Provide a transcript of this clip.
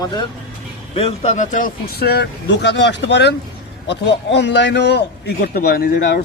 আমাদের বেলতা ন্যাচারাল ফুডসের দোকানেও আসতে পারেন অথবা অনলাইনেও করতে পারেন। এই যে এটা আরো।